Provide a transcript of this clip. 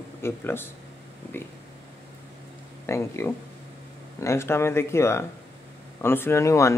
A plus B. Thank you. Next ଆମେ ଦେଖିବା ଅନୁଶୀଳନୀ 1।